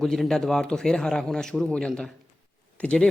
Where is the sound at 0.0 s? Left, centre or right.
Centre.